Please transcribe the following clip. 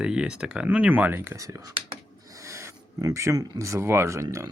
Есть такая, ну, не маленькая сережка. В общем, зваження.